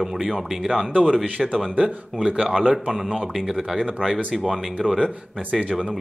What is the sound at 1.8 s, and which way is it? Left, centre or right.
Speech, centre.